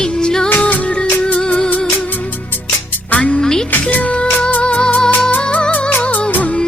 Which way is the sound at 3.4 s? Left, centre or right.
Centre.